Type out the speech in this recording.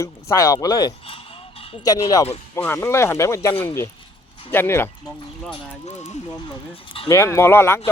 ซ้ายออกไปเลย มันแจ่นอยู่แล้ว มองหันมันเลยหันไปมันแจ่นมันดิ แจ่นนี่ล่ะ มองล้อหน้าอยู่ มันรวมหมดเลย แม่น มองล้อหลังเจ้า